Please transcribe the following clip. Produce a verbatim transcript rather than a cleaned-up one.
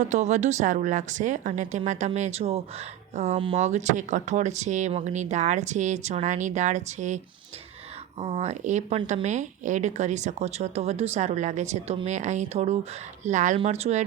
તો વધુ સારું લાગશે. અને તેમાં તમે જો મગ છે, કઠોળ છે, મગની દાળ છે, ચણાની દાળ છે, એ પણ તમે એડ કરી શકો છો, તો વધુ સારું લાગે છે. તો મેં અહીં થોડું લાલ મરચું એડ.